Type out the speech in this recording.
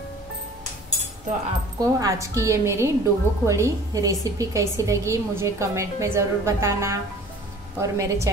तो आपको आज की ये मेरी डुबुक वड़ी रेसिपी कैसी लगी मुझे कमेंट में ज़रूर बताना और मेरे चैनल।